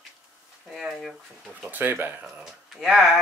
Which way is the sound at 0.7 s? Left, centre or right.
Centre.